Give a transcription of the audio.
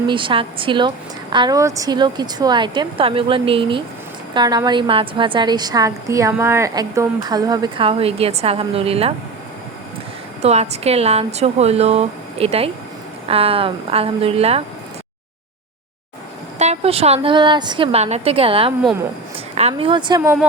শাক ছিল, আরও ছিল কিছু আইটেম, তো আমি ওগুলো নেইনি, কারণ আমার এই মাছ ভাজা আর এই শাক দিয়ে আমার একদম ভালোভাবে খাওয়া হয়ে গিয়েছে আলহামদুলিল্লাহ। তো আজকের লাঞ্চও হলো এটাই, আলহামদুলিল্লাহ। তারপর সন্ধ্যাবেলা আজকে বানাতে গেলাম মোমো। আমি হচ্ছে মোমো।